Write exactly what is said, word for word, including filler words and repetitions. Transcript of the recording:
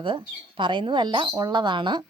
അത് പറയുന്നതല്ല, ഉള്ളതാണ്.